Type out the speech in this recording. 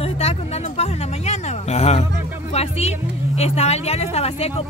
Nos estaba contando un pajo en la mañana, va. Ajá. Fue así, estaba el diablo, estaba seco.